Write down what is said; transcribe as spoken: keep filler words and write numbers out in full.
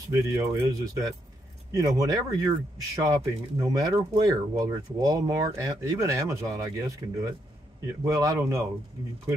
Video is, is that, you know, whenever you're shopping, no matter where, whether it's Walmart, even Amazon, I guess, can do it. Well, I don't know. You put